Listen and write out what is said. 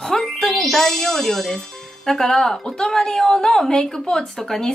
本当に大容量です。だからお泊まり用のメイクポーチとかに。